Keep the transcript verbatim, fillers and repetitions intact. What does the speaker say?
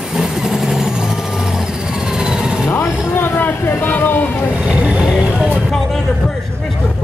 Nice run right there by old sixty-eight Ford caught under pressure, Mister